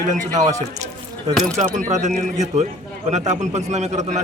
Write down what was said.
महिलांचं नाव असेल तर त्यांचं आपण प्राधान्य घेतोय. पण आता आपण पंचनामे करताना.